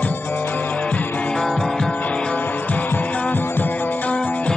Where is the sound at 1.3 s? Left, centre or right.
Centre.